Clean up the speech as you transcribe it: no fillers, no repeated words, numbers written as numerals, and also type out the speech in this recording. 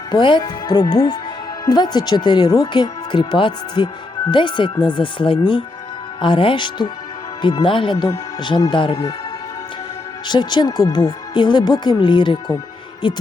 Поет пробув 24 роки в кріпацтві, 10 на засланні, а решту під наглядом жандармів. Шевченко був і глибоким ліриком, і